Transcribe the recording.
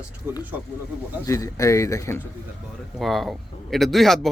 খুলি, সবগুলো খুলবো না। জি জি, এই দেখেন, ওয়াও, এটা দুই হাত।